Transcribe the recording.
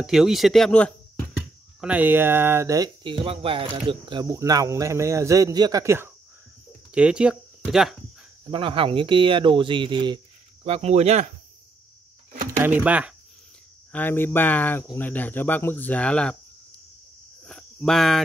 Thiếu ICTF luôn. Con này đấy thì các bác về là được bộ nòng này, mới rên giết các kiểu, chế chiếc, được chưa? Bác nào hỏng những cái đồ gì thì các bác mua nhá. 23 cục này để cho bác mức giá là 3.